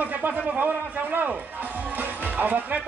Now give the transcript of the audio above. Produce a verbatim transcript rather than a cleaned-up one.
Que pasen por favor hacia un lado. A los atletas.